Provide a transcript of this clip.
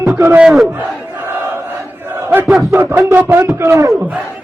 બંધ કરો, એ ડ્રગ્સનો ધંધો બંધ કરો.